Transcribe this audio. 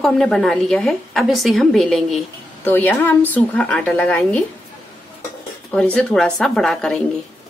को हमने बना लिया है, अब इसे हम बेलेंगे। तो यहाँ हम सूखा आटा लगाएंगे और इसे थोड़ा सा बड़ा करेंगे।